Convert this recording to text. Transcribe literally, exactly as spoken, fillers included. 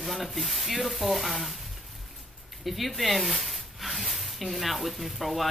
One of the beautiful, um, if you've been hanging out with me for a while,